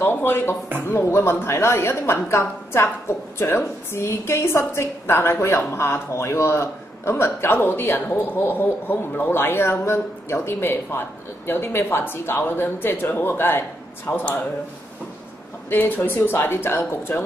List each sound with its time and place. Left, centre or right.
0.0 s a man's voice: left
15.7 s a man's voice: left